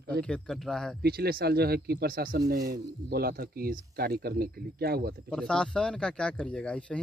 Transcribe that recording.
खेत कट रहा है। पिछले साल जो है कि प्रशासन ने बोला था कि इस कार्य करने के लिए, क्या हुआ था पिछले साल? प्रशासन का क्या करिएगा, ऐसे ही।